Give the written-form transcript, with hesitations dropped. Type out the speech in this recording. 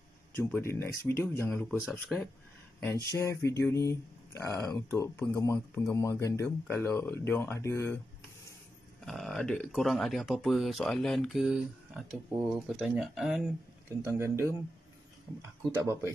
Jumpa di next video. Jangan lupa subscribe and share video ni untuk penggemar-penggemar Gundam. Kalau diorang ada korang ada apa-apa soalan ke ataupun pertanyaan tentang Gundam, aku tak berapa.